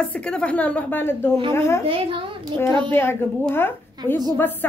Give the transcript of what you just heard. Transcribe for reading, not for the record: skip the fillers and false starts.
بس كده، فإحنا هنروح بقى نديهم لها ويا رب يعجبوها ويجوا بس.